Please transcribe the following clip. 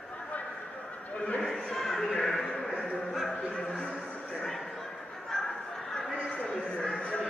On mat winner. Next on the.